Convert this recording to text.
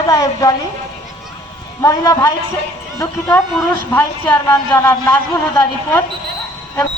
ডলি, মহিলা ভাইস, দুঃখিত, পুরুষ ভাইস চেয়ারম্যান জনাব নাজমুল হুদা রিপন।